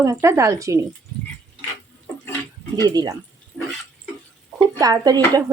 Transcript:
একটা দালচিনি দিয়ে দিলাম। খুব তাড়াতাড়ি এটা।